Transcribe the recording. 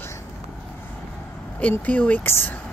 In few weeks.